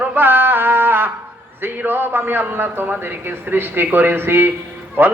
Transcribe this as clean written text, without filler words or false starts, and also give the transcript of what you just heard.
করবা যেই রব আমি আল্লাহ তোমাদেরকে সৃষ্টি করেছি।